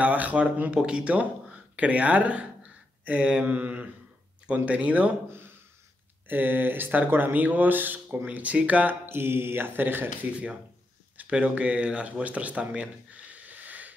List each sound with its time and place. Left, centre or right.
0.0 s speech: right
6.2 s speech: right
11.1 s speech: centre